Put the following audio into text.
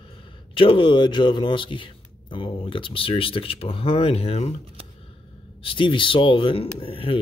Jovo Ed Jovanovski. Oh, we got some serious stickage behind him. Stevie Sullivan, who